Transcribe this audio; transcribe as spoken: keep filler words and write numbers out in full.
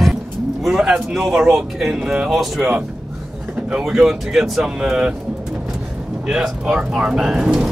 We were at Nova Rock in uh, Austria, and we're going to get some, uh, yeah, Our, our band.